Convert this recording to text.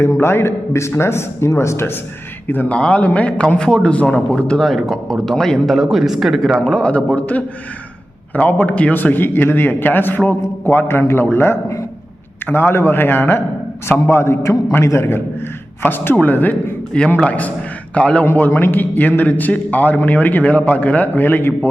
Employed, business, investors. இது நாலுமே comfort ஜோனை பொறுத்து தான் இருக்கும். ஒருத்தவங்க எந்த அளவுக்கு ரிஸ்க் எடுக்கிறாங்களோ அதை பொறுத்து ராபர்ட் கியோசகி எழுதிய கேஷ் ஃப்ளோ குவாட்ரண்டில் உள்ள 4 வகையான சம்பாதிக்கும் மனிதர்கள். ஃபஸ்ட்டு உள்ளது எம்ப்ளாயிஸ். காலைல 9 மணிக்கு எழுந்திரிச்சு 6 மணி வரைக்கும் வேலை பார்க்குற, வேலைக்கு.